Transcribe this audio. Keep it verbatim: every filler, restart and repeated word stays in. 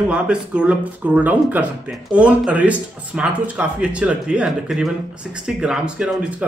वहां पे scroll up scroll down कर सकते हैं। On wrist smart watch काफी अच्छी लगती है एंड करीबन साठ ग्राम्स के अराउंड इसका।